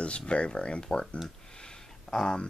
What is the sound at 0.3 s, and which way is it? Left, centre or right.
Speech, left.